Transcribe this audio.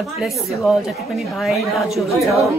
Bless you all. जति पनि भाइ दाजुहरू छ।